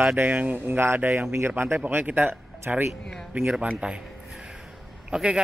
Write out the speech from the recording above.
Nggak ada yang pinggir pantai, pokoknya kita cari pinggir pantai. Oke.